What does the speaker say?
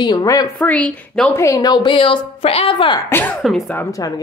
Being rent free, don't pay no bills forever. Let me stop. I'm trying to get.